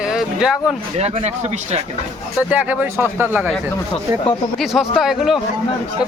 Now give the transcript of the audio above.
Dragon? Dragon 120 টাকা KG. তো একেবারে সস্তা লাগাইছে। একদম সস্তা। কত কি সস্তা এগুলো? তো।